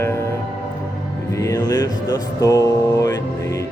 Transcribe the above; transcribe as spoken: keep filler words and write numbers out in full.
Він лиш достойний.